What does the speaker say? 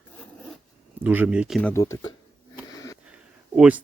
Дуже м'які на дотик. Ось.